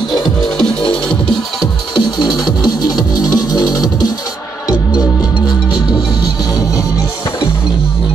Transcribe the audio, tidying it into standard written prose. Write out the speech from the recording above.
(no speech)